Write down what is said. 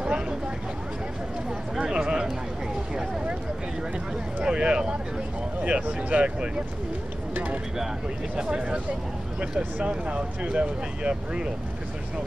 Oh yeah. Yes, exactly. We'll be back. With the sun now too, that would be brutal because there's no.